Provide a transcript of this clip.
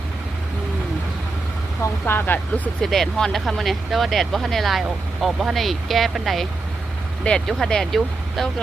ท้องฟ้าก็รู้สึกสิแดดฮ้อนนะคะมื้อนี้แต่ว่าแดดบ่ทันได้ลายออกบ่ทันได้แก่ปานใด แดดอยู่ค่ะแดดอยู่แต่ว่า